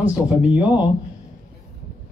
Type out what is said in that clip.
Han står för. Men jag